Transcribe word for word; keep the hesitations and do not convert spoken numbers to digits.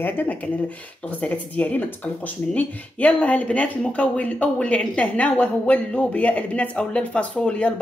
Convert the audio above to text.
هذا ما كان الغزالات ديالي، ما تقلقوش مني. يلا البنات، المكون الأول اللي عندنا هنا وهو اللوبيا البنات اولا الفاصوليا.